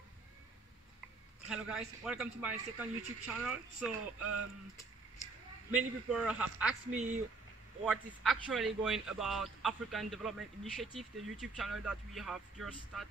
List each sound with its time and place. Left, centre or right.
1.5 s speech: centre
4.2 s speech: right
5.7 s speech: centre
7.8 s speech: centre